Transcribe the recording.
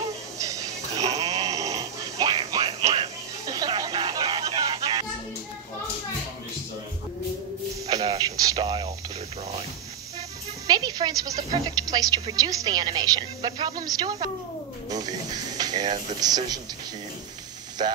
Panache and style to their drawing. Maybe France was the perfect place to produce the animation, but problems do arise. Movie, and the decision to keep that.